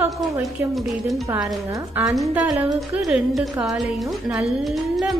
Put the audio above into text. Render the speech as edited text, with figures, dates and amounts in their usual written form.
பக்கம் வைக்க முடியுதுன்னு பாருங்க. அந்த அளவுக்கு ரெண்டு காலையும் நல்ல.